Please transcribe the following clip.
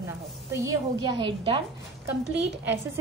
ना हो। तो ये हो गया है डन कंप्लीट। ऐसे।